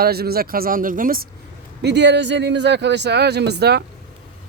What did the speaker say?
Aracımıza kazandırdığımız. Bir diğer özelliğimiz arkadaşlar, aracımızda.